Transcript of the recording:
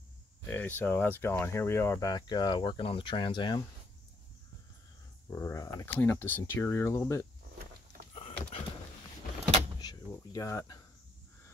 Hey, so how's it going? Here we are back working on the Trans Am. We're gonna clean up this interior a little bit. Show you what we got.